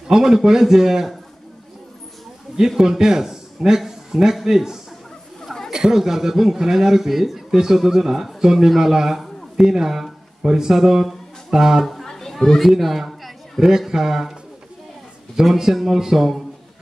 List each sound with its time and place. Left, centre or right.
0.1 s a man's voice: centre
2.5 s speech: centre
5.4 s a sound: centre
5.7 s a man's voice: centre
12.0 s a sound: centre
13.7 s a man's voice: centre
15.5 s a man's voice: centre